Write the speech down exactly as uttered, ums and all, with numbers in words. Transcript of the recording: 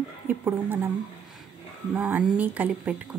ఇప్పుడు మనం అన్నీ కలిపి పెట్టుకున్న.